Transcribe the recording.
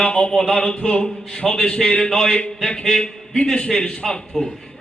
অপদার্থ, স্বদেশের নয় দেখে বিদেশের স্বার্থ।